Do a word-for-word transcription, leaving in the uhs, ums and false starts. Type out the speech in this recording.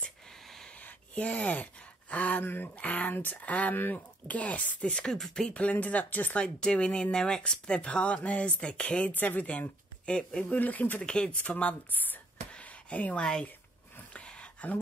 Yeah. Um, and, um, yes, this group of people ended up just like doing in their ex, their partners, their kids, everything. It, it, we were looking for the kids for months. Anyway, and